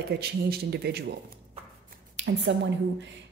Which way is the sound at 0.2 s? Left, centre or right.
Right.